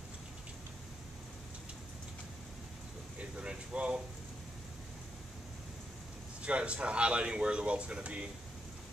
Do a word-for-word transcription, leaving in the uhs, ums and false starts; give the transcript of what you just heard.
So eighth of an inch weld. Just kind of highlighting where the weld's gonna be.